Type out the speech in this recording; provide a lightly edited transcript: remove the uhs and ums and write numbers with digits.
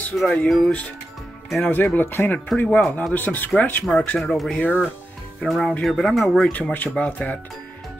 This is what I used, and I was able to clean it pretty well. Now there's some scratch marks in it over here and around here, but I'm not worried too much about that.